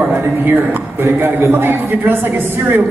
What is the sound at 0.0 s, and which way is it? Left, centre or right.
A man's voice, right.